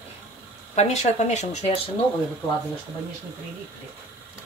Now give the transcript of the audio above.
Помешивай, помешивай, потому что я же новые выкладываю, чтобы они же не прилипли.